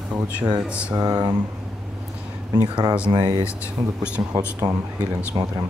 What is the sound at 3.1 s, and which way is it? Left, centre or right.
Speech, right.